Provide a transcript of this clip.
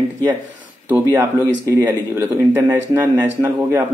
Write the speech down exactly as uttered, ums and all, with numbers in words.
किया तो भी आप लोग इसके लिए एलिजिबल है। तो इंटरनेशनल नेशनल हो गया आप।